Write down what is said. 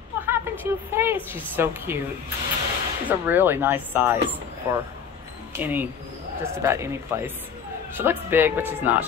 What happened to your face? She's so cute. She's a really nice size for just about any place. She looks big, but she's not.